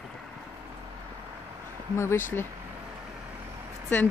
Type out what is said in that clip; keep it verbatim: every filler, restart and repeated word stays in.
Мы вышли в центр.